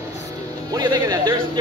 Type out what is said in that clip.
What do you think of that? There's